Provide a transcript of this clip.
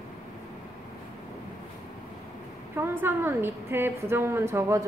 평서문 밑에 부정문 적어주.